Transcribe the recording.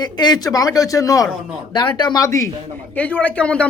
এই হচ্ছে বামেটা হচ্ছে নর, নর। ডানেরটা মাদি। ডানেরটা মাদি। এই জোড়া কেমন দাম?